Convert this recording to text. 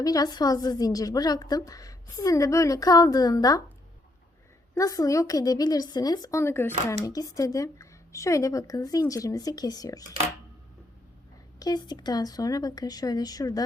Biraz fazla zincir bıraktım. Sizin de böyle kaldığında nasıl yok edebilirsiniz onu göstermek istedim. Şöyle bakın, zincirimizi kesiyoruz. Kestikten sonra bakın şöyle şurada.